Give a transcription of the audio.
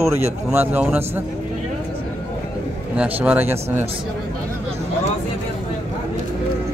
To'g'ri kelibdi, hurmatli obunachilar. Yaxshi, barakasini bersin.